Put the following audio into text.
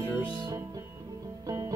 Rangers.